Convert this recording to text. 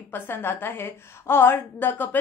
पसंद आता है। और the Kapil.